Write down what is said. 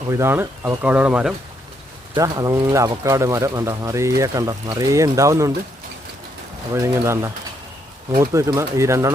അപ്പോൾ ഇതാണ് അവക്കാഡോയുടെ മരം. ഇതാ നല്ല അവക്കാഡോ മരം കണ്ടോ, നിറയെ കണ്ടോ, നിറയെ ഉണ്ടാവുന്നുണ്ട്. അപ്പോൾ ഇതിങ്ങനെ എന്താ മൂത്ത് നിൽക്കുന്ന ഈ രണ്ടെണ്ണം.